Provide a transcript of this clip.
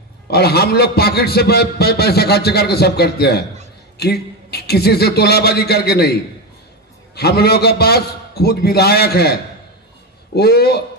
और हम लोग पॉकेट से पैसा खर्च करके सब करते हैं, कि किसी से तोलाबाजी करके नहीं। हम लोगों के पास खुद विधायक है, वो।